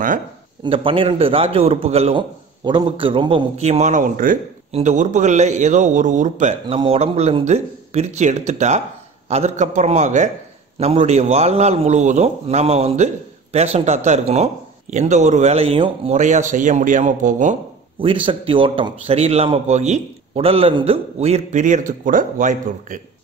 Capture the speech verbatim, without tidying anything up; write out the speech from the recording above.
இந்த பன்னிரெண்டு ராஜ உறுப்புகளும் உடம்புக்கு ரொம்ப முக்கியமான ஒன்று. இந்த உறுப்புகளில் ஏதோ ஒரு உறுப்பை நம்ம உடம்புலேருந்து பிரித்து எடுத்துட்டா அதற்கப்புறமாக நம்மளுடைய வாழ்நாள் முழுவதும் நாம் வந்து பேஷண்ட்டாக தான் இருக்கணும். எந்த ஒரு வேலையும் முறையாக செய்ய முடியாமல் போகும். உயிர் சக்தி ஓட்டம் சரியில்லாமல் போய் உடல்லேருந்து உயிர் பிரியறதுக்கு கூட வாய்ப்பு இருக்குது.